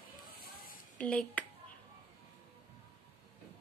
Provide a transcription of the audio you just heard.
Leg.